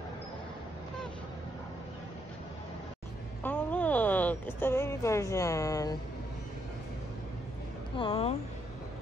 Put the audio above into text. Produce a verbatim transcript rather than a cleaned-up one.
Oh, look, it's the baby version. Aw.